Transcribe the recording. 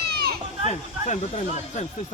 Сем, Сем, до тренера. Сем, стой.